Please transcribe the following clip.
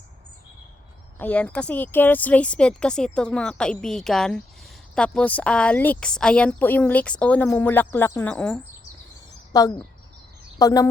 Ayan, kasi carrots raised bed kasi ito, mga kaibigan. Tapos, leeks. Ayan po yung leeks, oh, namumulaklak na, oh. Pag